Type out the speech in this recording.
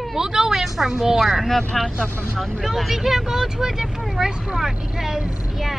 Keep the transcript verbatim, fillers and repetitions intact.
We'll go in for more. I'm gonna pass out from hunger. No, we can go to a different restaurant because, yeah.